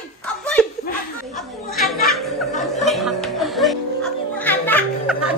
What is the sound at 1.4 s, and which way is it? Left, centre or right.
Music, centre.